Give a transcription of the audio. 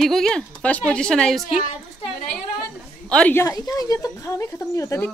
ठीक हो गया, फर्स्ट पोजीशन आई उसकी। और यहाँ ये तो खाने खत्म नहीं होता।